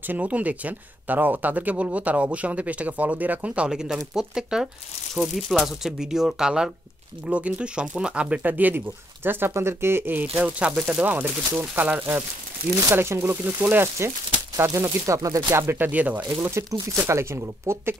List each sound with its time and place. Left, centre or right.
0.0 s speech: right
3.6 s speech: centre
5.1 s speech: centre
7.2 s speech: right
8.4 s speech: right
10.4 s speech: right
11.1 s speech: right
12.9 s speech: right
13.6 s speech: right
14.7 s speech: right
15.6 s speech: right
15.9 s speech: right
16.3 s speech: right